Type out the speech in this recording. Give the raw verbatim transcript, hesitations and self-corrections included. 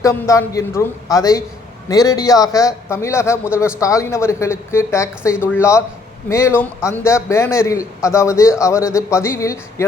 திட்டம்தான் என்றும் அதை நேரடியாக தமிழக முதல்வர் ஸ்டாலின் அவர்களுக்கு டேக் செய்துள்ளார். மேலும் அந்த பேனரில், அதாவது அவரது பதிவில்.